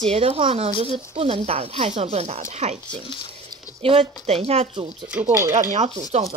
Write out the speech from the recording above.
结的话呢，就是不能打得太松，不能打得太紧，因为等一下煮，如果你要煮粽子。